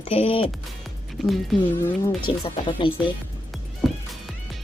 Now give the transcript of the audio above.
เทศ ชิมสับปะรดหน่อยสิ